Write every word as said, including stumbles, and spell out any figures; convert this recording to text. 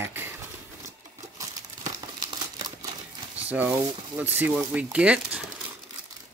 So let's see what we get.